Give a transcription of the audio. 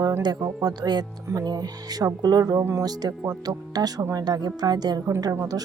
দেখো কত মানে সবগুলো রুম মুছতে কতটা সময় লাগে, প্রায় 1.5 ঘন্টার মতো।